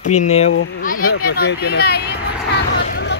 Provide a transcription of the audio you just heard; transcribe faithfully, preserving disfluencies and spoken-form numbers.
Pinevo. Alguien que nos diga ahí, mucha, nosotros lo